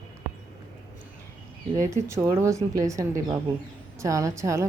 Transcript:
ఇదైతే చూడవలసిన ప్లేస్ అండి బాబు, చాలా చాలా.